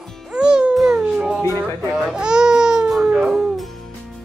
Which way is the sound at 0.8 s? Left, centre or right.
Centre.